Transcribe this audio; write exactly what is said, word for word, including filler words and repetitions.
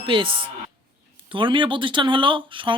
Pace. ধর্মীয় প্রতিষ্ঠান হলো।